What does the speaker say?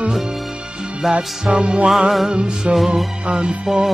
That someone so unforgettable.